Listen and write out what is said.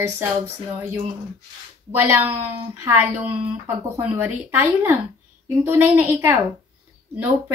Ourselves, no? Yung walang halong pagkukunwari. Tayo lang. Yung tunay na ikaw. No.